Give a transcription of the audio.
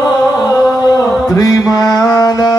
Terimalah.